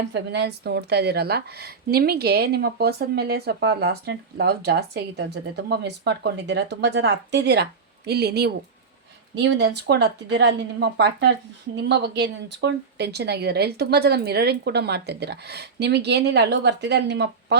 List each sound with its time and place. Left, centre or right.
0.1 s a woman's voice: right